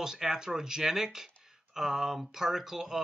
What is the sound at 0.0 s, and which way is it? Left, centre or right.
Speech, centre.